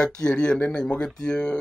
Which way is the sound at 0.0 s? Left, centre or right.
Centre.